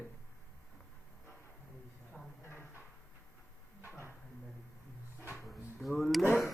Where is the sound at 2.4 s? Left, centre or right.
Left.